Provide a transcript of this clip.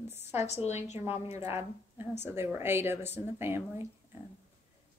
Five siblings, your mom and your dad. So there were eight of us in the family.